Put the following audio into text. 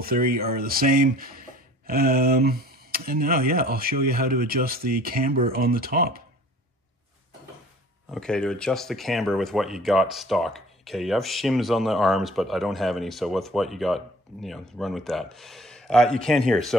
Three are the same. And now, yeah, I'll show you how to adjust the camber on the top. Okay, to adjust the camber with what you got stock. Okay, you have shims on the arms, but I don't have any, so with what you got, you know, run with that. You can here, so.